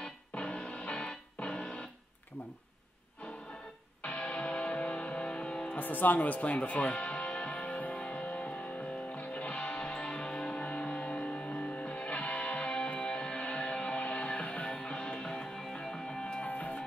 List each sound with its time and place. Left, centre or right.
0.0 s music: left
4.0 s music: left
5.7 s speech: left
6.1 s music: left
16.4 s music: left